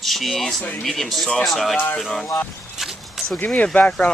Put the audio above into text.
Cheese and medium sauce I like to put on. So give me a background.